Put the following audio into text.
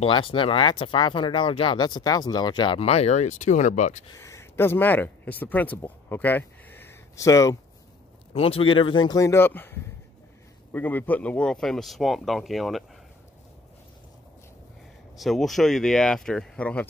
Blasting that. That's a $500 job. That's a $1,000 job. In my area, it's 200 bucks. Doesn't matter. It's the principle, okay? So once we get everything cleaned up, we're going to be putting the world famous swamp donkey on it. So we'll show you the after. I don't have